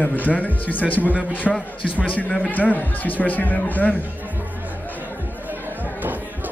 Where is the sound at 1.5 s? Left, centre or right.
Centre.